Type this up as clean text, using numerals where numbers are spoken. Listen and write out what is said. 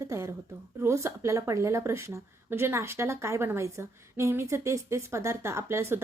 तयार होतो. रोज आपल्याला पडलेला प्रश्न म्हणजे नाश्त्याला काय बनवायचं? नेहमीचे तेच तेच पदार्थ आपल्याला सुद्धा.